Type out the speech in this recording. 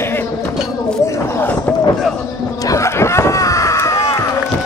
やってきたのと思いきや、そうはさせない。